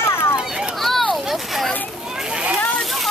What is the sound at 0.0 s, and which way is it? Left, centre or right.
Children playing, left.